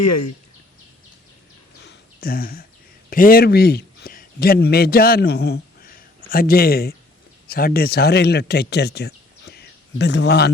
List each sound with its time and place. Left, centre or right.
0.0 s speech: left
1.8 s a sound: left
3.1 s a man's voice: left